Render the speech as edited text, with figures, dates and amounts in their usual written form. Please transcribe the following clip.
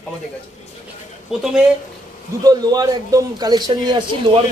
আমাদের কাছে। প্রথমে দুটো লোয়ার একদম কালেকশন নিয়ে আসছি। লোয়ার।